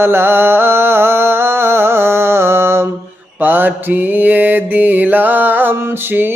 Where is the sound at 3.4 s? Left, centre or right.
Right.